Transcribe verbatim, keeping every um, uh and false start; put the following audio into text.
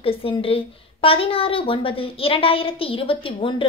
சென்று பதினாறு ஒன்பது இரண்டாயிரத்தி இருபத்தி ஒன்று.